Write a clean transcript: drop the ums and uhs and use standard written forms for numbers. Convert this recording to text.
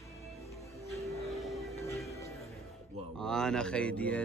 أنا خي ديالي.